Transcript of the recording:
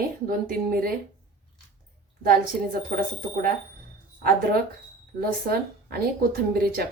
2-3 मिरे, दालचिनीचा थोडासा तुकडा, अद्रक, लसण आणि कोथिंबिरीच्या.